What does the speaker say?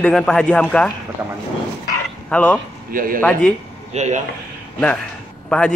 Dengan Pak Haji Hamka. Rekamannya. Halo. Iya. Pak Haji. Iya. Nah, Pak Haji.